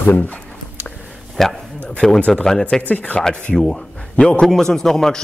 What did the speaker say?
Drin. Ja, für unser 360-Grad-View. Jo, gucken wir es uns nochmal.